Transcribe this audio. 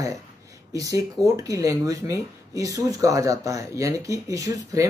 है। इसे कोर्ट की लैंग्वेज में इश्यूज कहा जाता है, यानी कि इश्यूज फ्रेम।